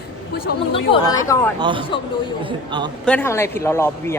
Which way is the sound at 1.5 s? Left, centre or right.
Centre.